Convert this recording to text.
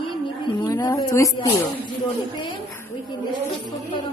Mui na twist diyo.